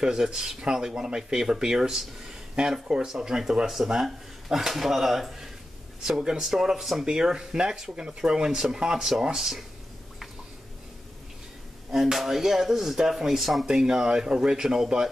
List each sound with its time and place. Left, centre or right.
0.0 s speech: centre
11.9 s speech: centre